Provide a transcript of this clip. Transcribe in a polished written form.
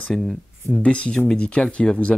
C'est une décision médicale qui va vous